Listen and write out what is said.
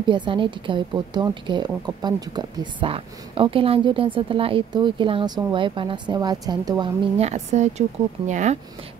Biasanya digawe potong, digawe ungkepan juga bisa. Oke, lanjut, dan setelah itu iki langsung wae panasnya wajan, tuang minyak secukupnya.